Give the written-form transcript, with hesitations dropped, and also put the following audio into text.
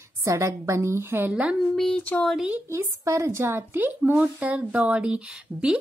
सड़क बनी है लंबी चौड़ी, इस पर जाती मोटर दौड़ी।